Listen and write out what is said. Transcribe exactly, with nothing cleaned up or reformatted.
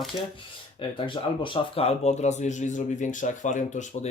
Także albo szafka, albo od razu, jeżeli zrobię większe akwarium, to już podejrzewam.